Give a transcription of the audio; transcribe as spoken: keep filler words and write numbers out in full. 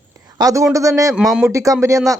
അതുകൊണ്ട് തന്നെ മമ്മൂട്ടി കമ്പനി എന്ന